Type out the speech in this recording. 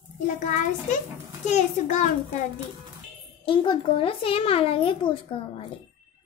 ఇలా కాలిస్తే టేస్ట్గా ఉంటుంది. ఇంకోటి కూడా సేమ్ అలాగే పూసుకోవాలి.